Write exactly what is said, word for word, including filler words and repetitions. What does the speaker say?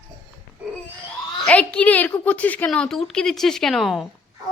এই কি রে, এরকম করছিস কেন? তুই উটকে দিচ্ছিস কেন?